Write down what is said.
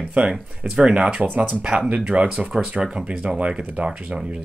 Thing. It's very natural. It's not some patented drug, so of course drug companies don't like it. The doctors don't usually.